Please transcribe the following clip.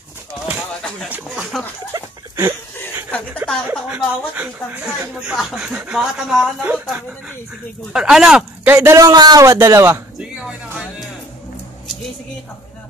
Oo, tama. Tangina, takot ako mawat eh. Tangina, hindi makatamaan ako. Tangina niya eh. Sige, good. Ano? Kay dalawang aawat, dalawa. Sige, okay na, kaya na yan. Sige, sige, tangina.